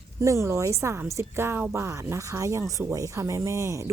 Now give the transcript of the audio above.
139 บาทนะคะ อย่างสวยค่ะแม่ๆ